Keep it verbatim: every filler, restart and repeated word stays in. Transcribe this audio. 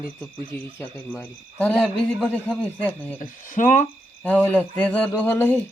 તો પૂછી ઈચ્છા કરી મારી. તારે બીજી બધી ખબર છે કે નહીં? શું? હા, ઓલો તેજો ડોહો નહીં.